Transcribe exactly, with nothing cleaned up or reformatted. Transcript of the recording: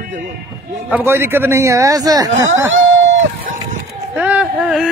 अब कोई दिक्कत नहीं है ऐसे।